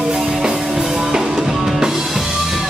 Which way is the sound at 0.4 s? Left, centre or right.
Centre.